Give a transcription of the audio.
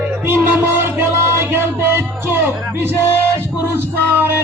3 নম্বর খেলায় খেলতে ইচ্ছুক বিশেষ পুরস্কার।